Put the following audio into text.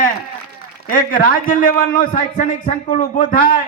એક રાજ્ય લેવલનો શૈક્ષણિક સંકુલ ઊભો થાય.